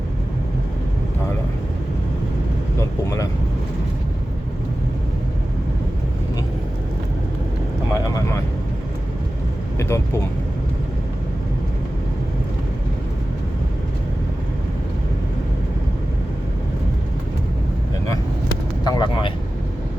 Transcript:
เอาละ โดนปุ่มมาแล้ว เอาใหม่เอาใหม่เอาใหม่ ไปโดนปุ่ม เห็นไหม ตั้งหลักใหม่